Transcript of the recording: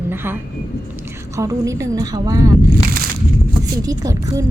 นะคะ ขอดูนิดนึงนะคะว่า สิ่งที่เกิดขึ้น